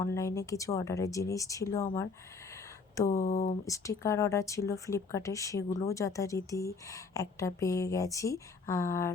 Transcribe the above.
অনলাইনে কিছু অর্ডারের জিনিস ছিল আমার, তো স্টিকার অর্ডার ছিল ফ্লিপকার্টে, সেগুলোও যথারীতি একটা পেয়ে গেছি। আর।